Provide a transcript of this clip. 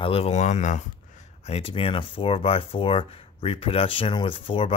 I live alone though. I need to be in a 4x4 reproduction with 4x.